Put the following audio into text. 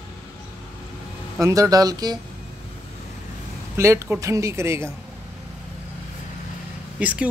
अंदर डाल के प्लेट को ठंडी करेगा। इसके।